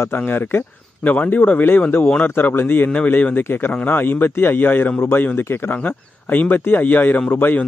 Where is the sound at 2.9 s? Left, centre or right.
Left.